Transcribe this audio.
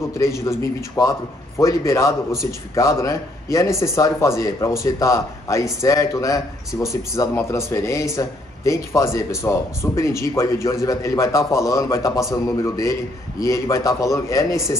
3 de 2024 foi liberado o certificado, né? E é necessário fazer para você estar aí certo, né? Se você precisar de uma transferência, tem que fazer, pessoal. Super indico aí o Dionis, ele vai estar falando, vai estar passando o número dele e ele vai estar falando, é necessário.